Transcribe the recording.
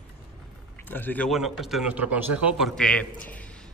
Así que bueno, este es nuestro consejo porque